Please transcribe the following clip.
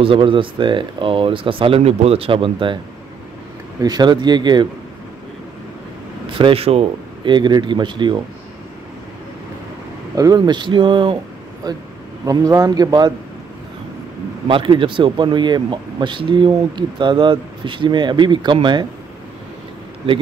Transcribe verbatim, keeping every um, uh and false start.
ज़बरदस्त है और इसका सालन भी बहुत अच्छा बनता है। लेकिन शर्त ये कि फ्रेश हो, ए ग्रेड की मछली हो। अभी मछलियों रमज़ान के बाद मार्केट जब से ओपन हुई है, मछलियों की तादाद फिशरी में अभी भी कम है। लेकिन।